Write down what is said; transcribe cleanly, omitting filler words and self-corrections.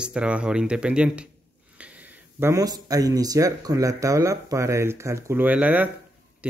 Trabajador independiente. Vamos a iniciar con la tabla para el cálculo de la edad.